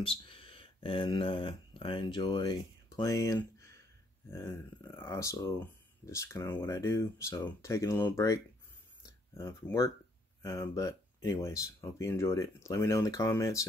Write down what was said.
And I enjoy playing, and also just kind of what I do. So taking a little break from work, but anyways, hope you enjoyed it. Let me know in the comments.